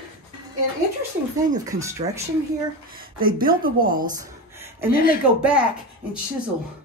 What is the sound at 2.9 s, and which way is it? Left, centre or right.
Speech, right.